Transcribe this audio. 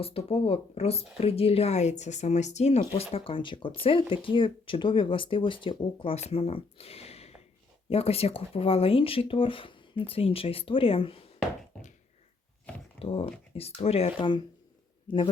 Поступово розподіляється самостійно по стаканчику. Це такі чудові властивості у Класмана. Якось я купувала інший торф, ну, це інша історія. То історія там.